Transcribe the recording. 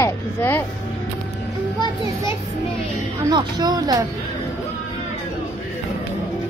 Is it? And what does this mean? I'm not sure, love.